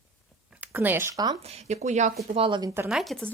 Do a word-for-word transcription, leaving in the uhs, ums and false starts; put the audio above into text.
Книжка, яку я купувала в інтернеті, це.